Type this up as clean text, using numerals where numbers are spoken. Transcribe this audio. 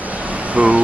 Who.